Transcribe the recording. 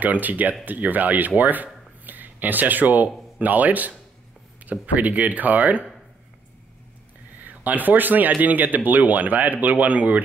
Going to get your values worth. Ancestral Knowledge. It's a pretty good card. Unfortunately, I didn't get the blue one. If I had the blue one, we would